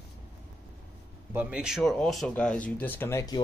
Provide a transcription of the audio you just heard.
But make sure also, guys, you disconnect your